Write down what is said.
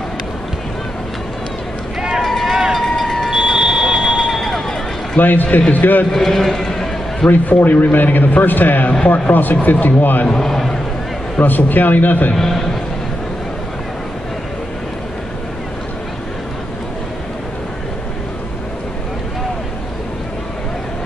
Lane's kick is good. 3:40 remaining in the first half. Park Crossing 51, Russell County nothing.